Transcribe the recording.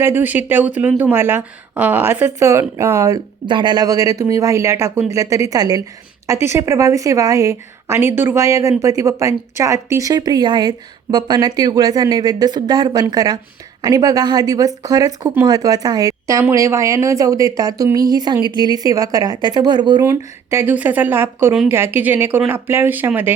त्या दिवशी त्या उचलून तुम्हाला असंच झाडाला वगैरे तुम्ही वाहिल्या टाकून दिल्या तरी चालेल. अतिशय प्रभावी सेवा आहे आणि दुर्वा या गणपती बाप्पांच्या अतिशय प्रिय आहेत. बाप्पांना तिळगुळाचा नैवेद्यसुद्धा अर्पण करा. आणि बघा, हा दिवस खरंच खूप महत्त्वाचा आहे, त्यामुळे वाया न जाऊ देता तुम्ही ही सांगितलेली सेवा करा. त्याचा भरभरून त्या दिवसाचा लाभ करून घ्या की जेणेकरून आपल्या आयुष्यामध्ये.